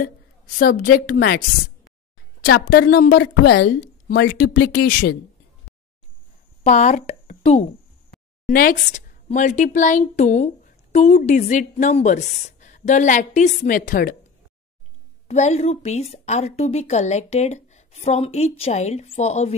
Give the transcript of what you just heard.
Subject Maths. Chapter number 12, Multiplication. Part 2. Next, multiplying two two-digit numbers. The lattice method. 12 rupees are to be collected from each child for a